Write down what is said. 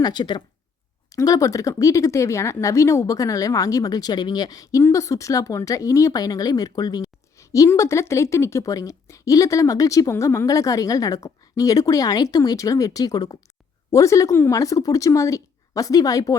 நட்சத்திரம். உங்களை பொறுத்த வரைக்கும் வீட்டுக்கு தேவையான நவீன உபகரணங்களை வாங்கி மகிழ்ச்சி அடைவீங்க. இன்ப சுற்றுலா போன்ற இனிய பயணங்களை மேற்கொள்வீங்க. இன்பத்தில் திளைத்து நிற்க போறீங்க. இல்லத்தில் மகிழ்ச்சி பொங்க மங்கள காரியங்கள் நடக்கும். நீங்கள் எடுக்கக்கூடிய அனைத்து முயற்சிகளும் வெற்றி கொடுக்கும். ஒரு சிலருக்கு உங்கள் மனசுக்கு பிடிச்ச மாதிரி வசதி வாய்ப்போ.